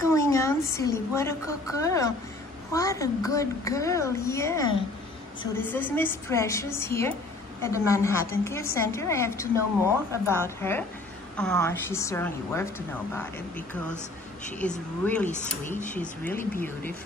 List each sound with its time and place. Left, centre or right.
0.0 s a woman's voice: centre
15.2 s speech: left
15.9 s a woman's voice: centre